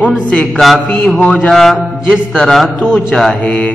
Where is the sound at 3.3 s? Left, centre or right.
Left.